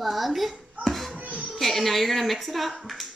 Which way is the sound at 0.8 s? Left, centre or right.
Right.